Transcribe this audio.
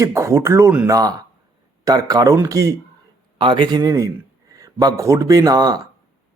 ঘটল না তার কারণ কি আগে জেনে নিন, বা ঘটবে না।